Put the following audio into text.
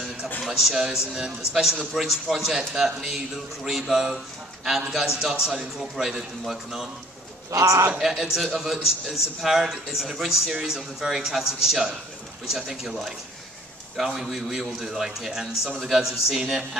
A couple of my shows, and then a special abridged project that me, Little Kuriboh, and the guys at Dark Side Incorporated have been working on. It's a parody. It's an abridged series of a very classic show, which I think you'll like. I mean, we all do like it, and some of the guys have seen it.